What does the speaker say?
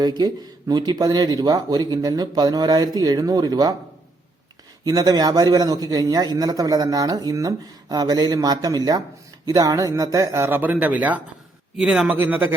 കിലോയ്ക്ക് 117 രൂപ, ഒരു ക്വിന്റലിന് 11,700 രൂപ. ഇന്നത്തെ വ്യാപാരി വില നോക്കിക്കഴിഞ്ഞാൽ ഇന്നലത്തെ വില തന്നെയാണ്. ഇന്നും വിലയിൽ മാറ്റമില്ല. ഇതാണ് ഇന്നത്തെ റബ്ബറിന്റെ വില. ഇനി നമുക്ക് ഇന്നത്തെ